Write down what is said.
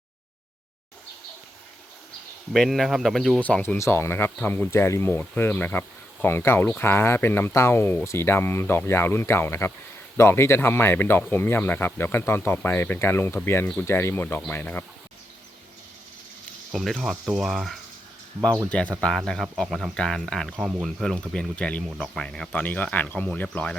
เบนซ์นะครับ W202 นะครับทำกุญแจรีโมทเพิ่มนะครับ ของเก่าลูกค้าเป็นน้ำเต้าสีดำดอกยาวรุ่นเก่านะครับ ดอกที่จะทำใหม่เป็นดอกโครเมียมนะครับ เดี๋ยวขั้นตอนต่อไปเป็นการลงทะเบียนกุญแจรีโมทดอกใหม่นะครับ ผมได้ถอดตัว เบ้ากุญแจสตาร์ทนะครับ ออกมาทำการอ่านข้อมูลเพื่อลงทะเบียนกุญแจรีโมทดอกใหม่นะครับ ตอนนี้ก็อ่านข้อมูลเรียบร้อยแล้ว